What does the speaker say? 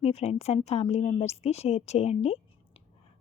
Me friends and family మెంబర్స్కి share చేయండి.